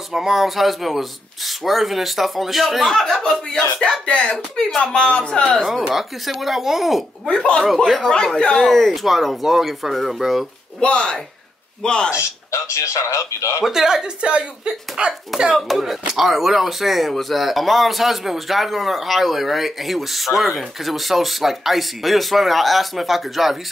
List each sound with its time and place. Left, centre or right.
0.1 s speech: centre; by 4.6 s left
4.6 s speech: centre
5.0 s a man's voice: centre
5.9 s speech: centre
7.2 s a man's voice: left
7.6 s speech: centre
8.4 s speech: centre
8.7 s speech: centre
10.8 s a man's voice: left
12.2 s speech: left
13.7 s speech: centre
15.3 s speech: centre